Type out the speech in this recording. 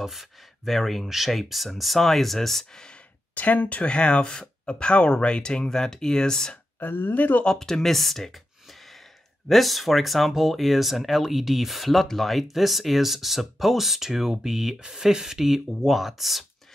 Of varying shapes and sizes tend to have a power rating that is a little optimistic. This, for example, is an LED floodlight. This is supposed to be 50 watts.